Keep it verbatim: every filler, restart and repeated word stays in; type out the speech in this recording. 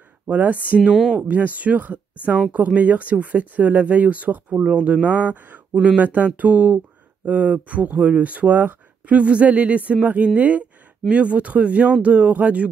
Voilà, sinon, bien sûr, c'est encore meilleur si vous faites la veille au soir pour le lendemain ou le matin tôt euh, pour le soir. Plus vous allez laisser mariner, mieux votre viande aura du.